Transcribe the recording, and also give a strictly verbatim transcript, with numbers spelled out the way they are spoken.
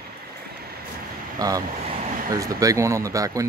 Um, there's the big one on the back window.